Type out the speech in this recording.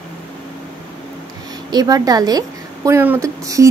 এবার ডালে পরিমাণ মতো ঘি।